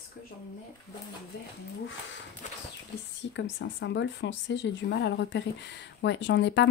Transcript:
Est-ce que j'en ai dans le verre? Celui-ci, comme c'est un symbole foncé, j'ai du mal à le repérer. Ouais, j'en ai pas.